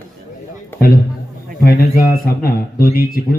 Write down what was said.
Hello, फायनलचा सामना दोन्ही चिपळूण.